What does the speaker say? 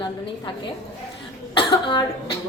লন্ডনেই থাকে। আর।